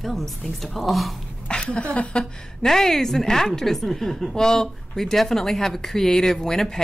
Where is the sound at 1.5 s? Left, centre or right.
Left.